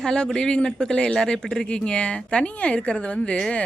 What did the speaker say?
Hello, good evening நட்புகளே, எல்லாரும் எப்படி இருக்கீங்க? தனியாக இருக்கிறது வந்து